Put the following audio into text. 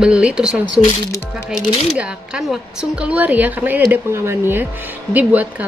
Beli terus langsung dibuka kayak gini nggak akan langsung keluar ya, karena ini ada pengamannya. Jadi buat